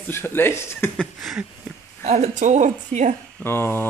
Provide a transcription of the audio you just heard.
Zu schlecht? Alle tot hier. Oh.